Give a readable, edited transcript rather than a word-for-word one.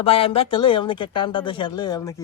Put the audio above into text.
ভাই, আমি ব্যাগটা লই আপনি কি একটা আন্ডা দেশে লই আপনি কি।